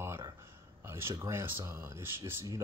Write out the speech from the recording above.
It's your grandson. It's